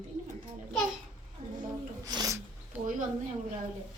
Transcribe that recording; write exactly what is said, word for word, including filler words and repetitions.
പിന്നെ ഡോക്ടർ പോയി വന്ന് ഞങ്ങൾ രാവിലെ.